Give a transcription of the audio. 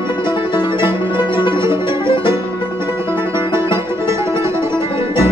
(no speech)